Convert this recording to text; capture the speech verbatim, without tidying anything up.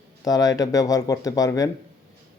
তারা এটা ব্যবহার করতে পারবেন।